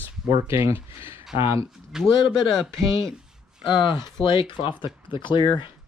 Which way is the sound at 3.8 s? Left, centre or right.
Left.